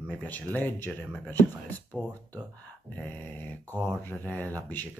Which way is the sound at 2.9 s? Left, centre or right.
Left.